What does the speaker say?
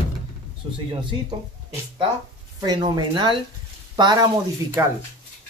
Su silloncito está fenomenal para modificar.